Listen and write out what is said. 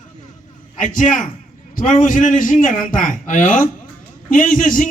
আচ্ছা, তোমার কইছি না সিঙ্গার আনতায়? আয়। এই যে।